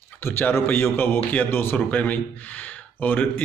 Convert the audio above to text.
तो चारों पहियों का वो किया 200 रुपये में ही। और।